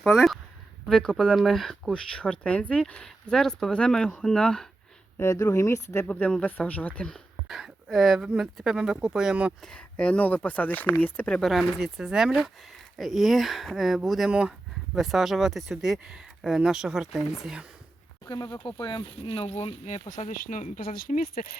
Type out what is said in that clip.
Викопали ми кущ гортензії. Зараз повеземо його на друге місце, де будемо висаджувати. Тепер ми викопуємо нове посадочне місце, прибираємо звідси землю і будемо висаджувати сюди нашу гортензію. Поки ми викопуємо нове посадочне місце,